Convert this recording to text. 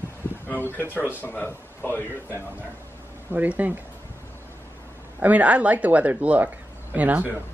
I mean, we could throw some of that polyurethane on there. What do you think? I mean, I like the weathered look, you know? Too.